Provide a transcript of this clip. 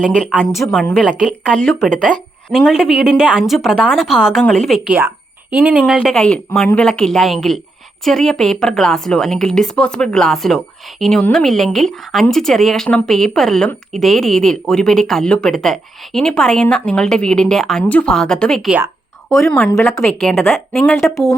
അല്ലെങ്കിൽ 5 മൺവിളക്കിൽ കല്ലുപ്പെടുത്ത് നിങ്ങളുടെ വീടിന്റെ 5 പ്രധാന ഭാഗങ്ങളിൽ വെക്കുക. ഇനി നിങ്ങളുടെ കയ്യിൽ മൺവിളക്കില്ല എങ്കിൽ ചെറിയ പേപ്പർ ഗ്ലാസ്സിലോ അല്ലെങ്കിൽ ഡിസ്പോസിബിൾ ഗ്ലാസ്സിലോ, ഇനി ഒന്നുമില്ലെങ്കിൽ 5 ചെറിയ കഷ്ണം പേപ്പറിലും ഇതേ രീതിയിൽ ഒരു പിടി കല്ലുപ്പെടുത്ത് ഇനി പറയുന്ന നിങ്ങളുടെ വീടിന്റെ 5 ഭാഗത്ത് വെക്കുക. ഒരു മൺവിളക്ക് വെക്കേണ്ടത് നിങ്ങളുടെ